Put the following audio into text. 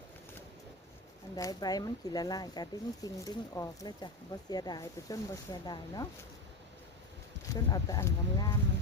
อันใดใบมันขี้ละลายก็ดึงทิ้งดึงออกเลยจ้ะบ่เสียดายไปจนบ่เสียดายเนาะ จนเอาแต่อันงามๆมัน